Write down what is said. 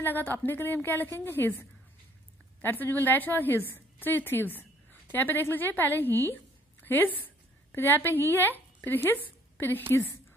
लगा, तो अपने के लिए हम क्या लिखेंगे? His. That's we will write for his, three thieves. तो यहाँ पे देख लीजिए, पहले ही, his, फिर यहाँ पे ही है, फिर his, फिर his.